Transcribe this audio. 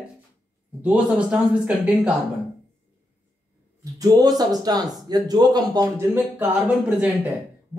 दो substance which contain carbon, जो substance या जो कंपाउंड जिनमें कार्बन प्रेजेंट है।